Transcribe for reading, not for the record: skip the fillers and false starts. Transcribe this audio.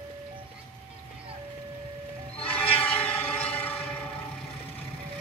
(no speech)